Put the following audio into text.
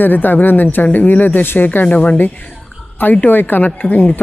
జరిగితే అభినందించండి, వీలైతే shake hand ఇవ్వండి. I to I connecting.